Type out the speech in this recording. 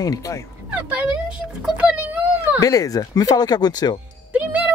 Niquinho. Ah, pai, mas não tive culpa nenhuma. Beleza, me fala o que aconteceu. Primeiro